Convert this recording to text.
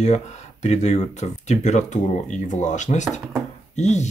Передают температуру и влажность. И